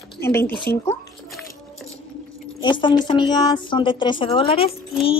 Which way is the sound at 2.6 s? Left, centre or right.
Centre.